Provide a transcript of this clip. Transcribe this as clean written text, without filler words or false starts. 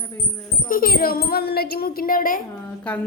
രോമം വന്നുണ്ടാക്കി മൂക്കിന്റെ അവിടെ. കണ്ണ്.